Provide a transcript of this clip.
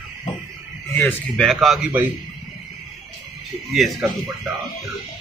ये इसकी बैक आ गई भाई, ये इसका दुपट्टा आ गया।